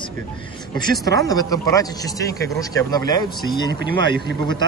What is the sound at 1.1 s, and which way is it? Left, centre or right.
A man's voice, centre.